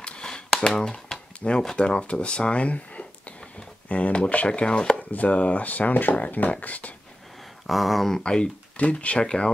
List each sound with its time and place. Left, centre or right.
0.0 s a sound: centre
0.6 s speech: centre
1.4 s speech: left
5.1 s speech: left
7.6 s a sound: centre
8.2 s speech: centre
9.2 s speech: centre